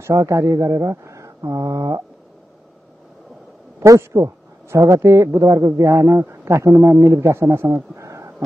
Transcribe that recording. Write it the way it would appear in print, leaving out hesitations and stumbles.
सहकार्य गरेर पौषको 6 गते बुधबारको बिहान काठमाडौँमा नेली विकास समाजसँग।